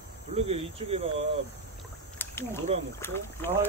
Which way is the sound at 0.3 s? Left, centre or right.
Centre.